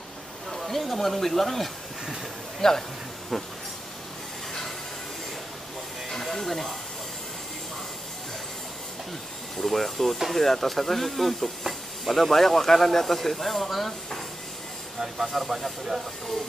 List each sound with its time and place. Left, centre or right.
0.5 s speech: centre
2.6 s speech: centre
6.2 s speech: centre
9.6 s speech: centre